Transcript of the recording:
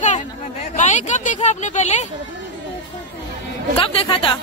भाई कब देखा आपने पहले? कब देखा था?